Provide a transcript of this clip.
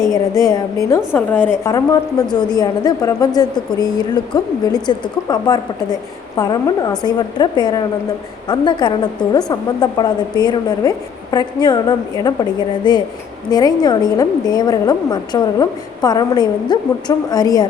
அப்படின்னு சொல்கிறாரு. பரமாத்ம ஜோதியானது பிரபஞ்சத்துக்குரிய இருளுக்கும் வெளிச்சத்துக்கும் அப்பாற்பட்டது. பரமன் அசைவற்ற பேரானந்தம். அந்த கரணத்தோடு சம்பந்தப்படாத பேருணர்வு பிரக்ஞானம் எனப்படுகிறது. நிறைஞானிகளும் தேவர்களும் மற்றவர்களும் பரமனை முற்றும் அறியார்.